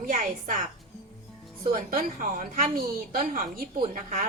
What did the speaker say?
ใหญ่สับ ส่วนต้นหอมถ้ามีต้นหอมญี่ปุ่นนะคะ